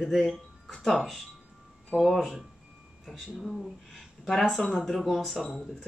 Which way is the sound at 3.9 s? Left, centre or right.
Centre.